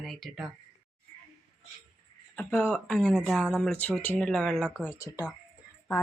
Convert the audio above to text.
കേട്ടോ. അപ്പോൾ അങ്ങനെ ഇതാ നമ്മൾ ചോറ്റിനുള്ള വെള്ളമൊക്കെ വെച്ചിട്ടോ.